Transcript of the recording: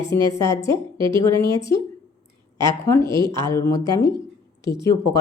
মেশিনের সাহায্যে রেডি করে নিয়েছি। এখন এই আলুর মধ্যে আমি কী কী উপকরণ